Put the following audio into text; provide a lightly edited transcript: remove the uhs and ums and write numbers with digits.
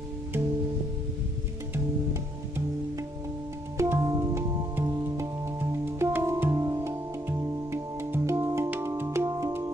(no speech)